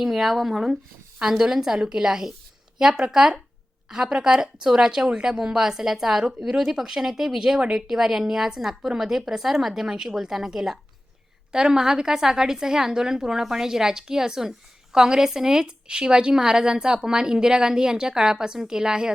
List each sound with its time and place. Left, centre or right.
0.0 s a woman's voice: centre; by 5.4 s right
5.4 s a woman's voice: centre